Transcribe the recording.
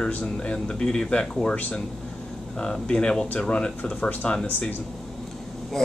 And the beauty of that course and being able to run it for the first time this season. Well,